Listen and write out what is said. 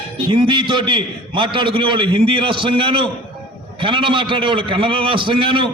హిందీ తోటి మాట్లాడుకునే వాళ్ళు హిందీ రాష్ట్రంగాను, కన్నడ మాట్లాడేవాళ్ళు కన్నడ రాష్ట్రంగాను.